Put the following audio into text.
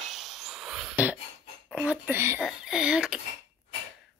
What the heck?